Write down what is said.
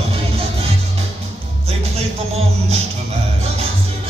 They played the Monster Mash.